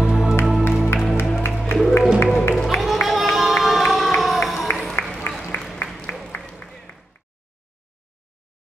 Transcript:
ありがとうございます。